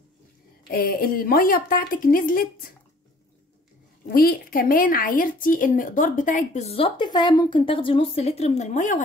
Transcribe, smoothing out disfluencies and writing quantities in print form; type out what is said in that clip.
المية بتاعتك نزلت وكمان عايرتي المقدار بتاعك بالظبط، فممكن تاخدي نص لتر من المية.